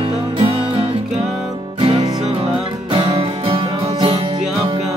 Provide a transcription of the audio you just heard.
Kata selamat dalam setiap.